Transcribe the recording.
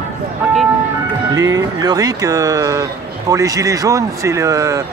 Ok. Le RIC, pour les gilets jaunes, c'est le.